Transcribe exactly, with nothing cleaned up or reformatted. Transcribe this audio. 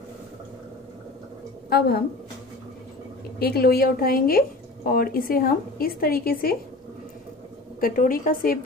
अब हम एक लोइया उठाएंगे और इसे हम इस तरीके से कटोरी का शेप।